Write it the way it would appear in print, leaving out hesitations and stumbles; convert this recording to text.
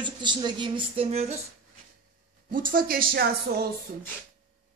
Çocuk dışında giyim istemiyoruz. Mutfak eşyası olsun.